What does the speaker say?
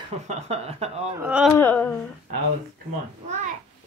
Come on, Alice. Alice, come on. What?